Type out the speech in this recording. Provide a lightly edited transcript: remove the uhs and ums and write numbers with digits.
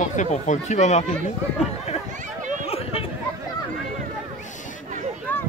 Pour prendre qui va marquer le but.